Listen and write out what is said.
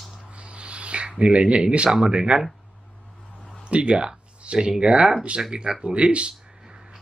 Nilainya ini sama dengan 3. Sehingga bisa kita tulis.